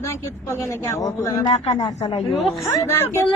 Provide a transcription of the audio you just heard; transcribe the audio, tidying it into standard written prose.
Ketib qolgan ekan o'g'lim. Unaqa narsalar yo'q. Hushidan.